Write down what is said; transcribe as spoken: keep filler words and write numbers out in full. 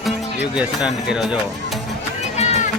યુગે stunt કર્યો જો.